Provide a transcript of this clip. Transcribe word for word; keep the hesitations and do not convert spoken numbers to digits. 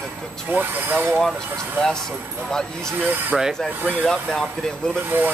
The, the torque, the level arm is much less, so a lot easier. Right. As I bring it up now, I'm getting a little bit more.